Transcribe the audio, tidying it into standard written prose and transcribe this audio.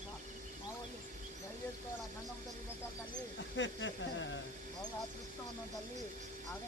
మా వాళ్ళు దయ చేసుకోవాలి, గంగమ్మ తల్లి పెట్టాలి తల్లి. బాగా అతృష్టం ఉన్నాం తల్లి.